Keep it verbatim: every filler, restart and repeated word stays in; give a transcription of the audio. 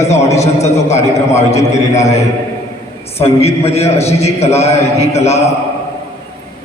ऑडिशनचा जो कार्यक्रम आयोजित केलेला आहे, संगीत म्हणजे अशी जी कला आहे, ही कला.